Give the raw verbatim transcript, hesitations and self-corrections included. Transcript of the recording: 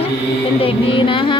เป็นเด็กดีนะฮะ.